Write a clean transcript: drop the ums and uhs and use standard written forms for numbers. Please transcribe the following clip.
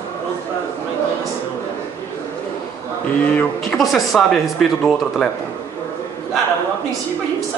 Pronto para entrar em ação. E o que você sabe a respeito do outro atleta? Cara, a princípio a gente sabe.